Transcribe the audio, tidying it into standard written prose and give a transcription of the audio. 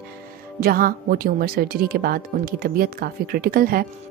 जहां वो tumour surgery के बाद उनकी तबीयत काफ़ी क्रिटिकल है।